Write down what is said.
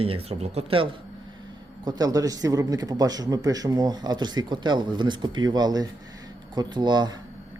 Як зроблено котел. Котел, до речі, всі виробники побачили, що ми пишемо авторський котел, вони скопіювали котла.